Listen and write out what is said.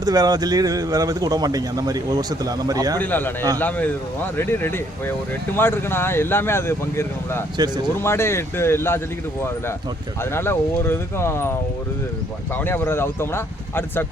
வேற ஜல்லி வேற இதுக்கு விட மாட்டீங்க அந்த மாதிரி ஒரு வருஷத்துல அந்த மாதிரியா? அப்படிலாம் இல்லைண்ணே, எல்லாமே இது பண்ணுவோம். Ready ready. இப்போ ஒரு 8 மாடு இருக்குன்னா எல்லாமே அது பங்கு இருக்கணும்ல. சரி. ஒரு மாடே 8 எல்லா ஜல்லிக்கட்டு போகாதுல. ஓகே. அதனால ஒவ்வொரு இதுக்கும் ஒரு இது இருக்கும். இப்போ அவனியாபுரம் அவுத்தோம்னா அடுத்து.